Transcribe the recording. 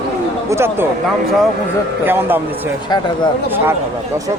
75। দাম সহ 75। কেমন দাম দিচ্ছে? 60,000। 60,000। দর্শক।